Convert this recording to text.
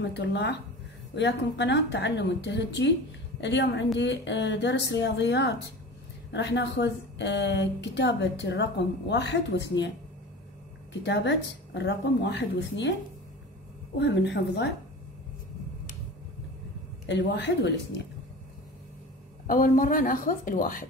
الله، وياكم قناة تعلم التهجي. اليوم عندي درس رياضيات، راح ناخذ كتابة الرقم 1 و2، كتابة الرقم 1 و2، وهم نحفظه الواحد والاثنين. أول مرة ناخذ الواحد.